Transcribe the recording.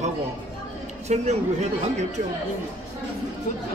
하고 설명구 해도 관계없죠.